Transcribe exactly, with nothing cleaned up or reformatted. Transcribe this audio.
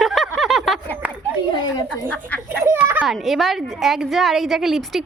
কি হয়ে গেছে? এবার এক যা আরেক যাকে লিপস্টিক।